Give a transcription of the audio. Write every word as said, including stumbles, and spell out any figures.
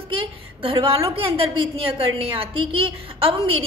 उसके घर वालों के अंदर भी इतनी अकड़ नहीं आती कि अब मेरी।